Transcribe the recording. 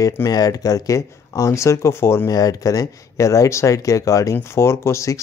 8 में ऐड करके आंसर को 4 में ऐड करें, या राइट साइड के अकॉर्डिंग 4 को 6।